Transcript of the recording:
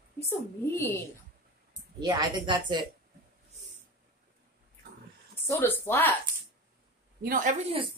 You're so mean. Yeah, I think that's it. Soda's flat. You know, everything is